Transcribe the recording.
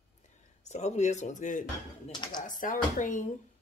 So hopefully this one's good. And then I got sour cream.